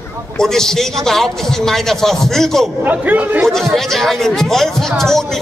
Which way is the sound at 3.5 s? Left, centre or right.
Centre.